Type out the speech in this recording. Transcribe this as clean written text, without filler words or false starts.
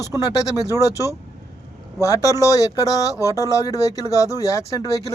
చూసుకున్నట్టయితే మీరు చూడొచ్చు, వాటర్లో ఎక్కడ వాటర్ లాగిడ్ వెహికల్ కాదు, యాక్సిడెంట్ వెహికల్.